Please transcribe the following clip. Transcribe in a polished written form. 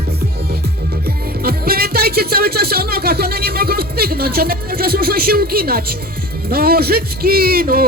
A pamiętajcie cały czas o nogach, one nie mogą stygnąć, one cały czas muszą się uginać. Nożyczki,